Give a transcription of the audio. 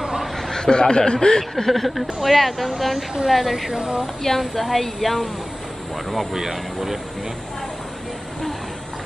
我俩在这。我俩刚刚出来的时候样子还一样吗？我这么不一样，我这你看。